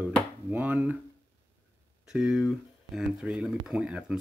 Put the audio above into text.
1, 2, and 3. Let me point at them.